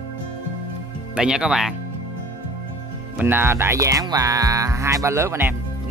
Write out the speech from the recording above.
Đây nha các bạn. Mình đã dán và hai ba lớp anh em.